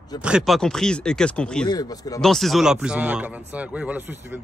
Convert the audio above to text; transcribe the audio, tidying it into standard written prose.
Prépa comprise et caisse comprise. Oui, parce que dans ces eaux-là, plus ou moins. À 25, oui, voilà, sauf si tu veux.